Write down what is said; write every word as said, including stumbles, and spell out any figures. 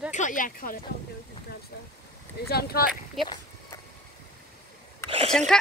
Cut, yeah, cut it. It's uncut. Yep. It's uncut.